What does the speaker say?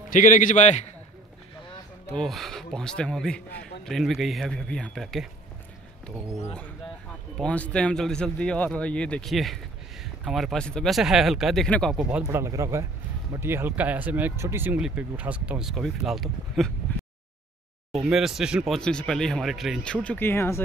ठीक है नेगी जी, बाय। तो पहुंचते हैं हम अभी, ट्रेन भी गई है अभी अभी यहाँ पे आके, तो पहुंचते हैं हम जल्दी जल्दी। और ये देखिए हमारे पास ही तो वैसे है हल्का है, देखने को आपको बहुत बड़ा लग रहा होगा, बट ये हल्का है, ऐसे मैं एक छोटी सी उंगली पे भी उठा सकता हूँ इसको अभी फ़िलहाल तो। तो मेरे स्टेशन पहुंचने से पहले ही हमारी ट्रेन छूट चुकी है यहाँ से।